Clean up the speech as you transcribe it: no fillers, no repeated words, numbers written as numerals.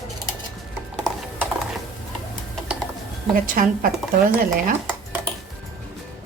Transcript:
बघा, छान पातळ झालं आहे हा.